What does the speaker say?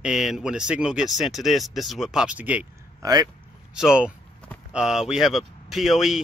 And when the signal gets sent to this, this is what pops the gate. All right. So we have a PoE.